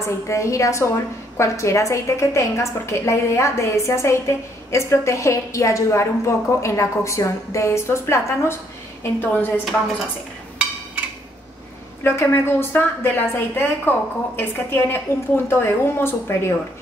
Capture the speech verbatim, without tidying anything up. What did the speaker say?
Aceite de girasol, cualquier aceite que tengas, porque la idea de ese aceite es proteger y ayudar un poco en la cocción de estos plátanos. Entonces vamos a hacerlo. Lo que me gusta del aceite de coco es que tiene un punto de humo superior.